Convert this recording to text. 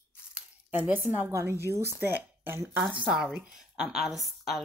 And this one I'm going to use that, and I'm sorry, I'm out of